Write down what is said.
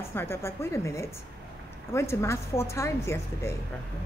Last night, I was like, wait a minute. I went to Mass 4 times yesterday.